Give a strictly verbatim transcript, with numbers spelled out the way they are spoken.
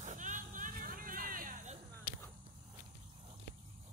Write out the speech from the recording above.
No, mine are in the bag. Yeah, those are mine.